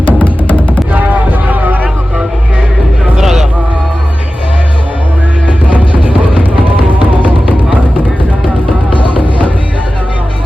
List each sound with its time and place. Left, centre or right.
0.2 s music: left
0.9 s vehicle: right
3.2 s music: centre